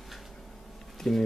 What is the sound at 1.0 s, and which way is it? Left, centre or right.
Speech, centre.